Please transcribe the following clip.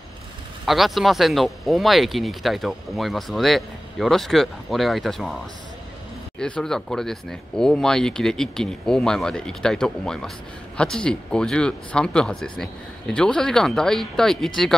吾妻線の大前駅に行きたいと思いますので、よろしくお願いいたします。それではこれですね、大前行きで一気に大前まで行きたいと思います。8時53分発ですね。乗車時間だいたい1時間。